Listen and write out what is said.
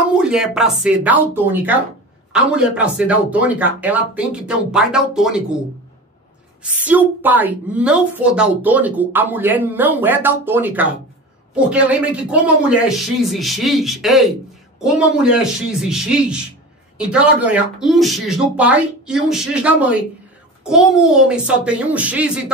Mulher para ser daltônica, ela tem que ter um pai daltônico. Se o pai não for daltônico, a mulher não é daltônica. Porque lembrem que como a mulher é X e X, ei, como a mulher é X e X, então ela ganha um X do pai e um X da mãe. Como o homem só tem um X, então